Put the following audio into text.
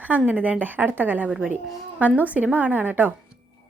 അങ്ങനെ വേണ്ടേ അടുത്ത കലാപരിപാടി വന്നു, സിനിമ കാണുകയാണ് കേട്ടോ.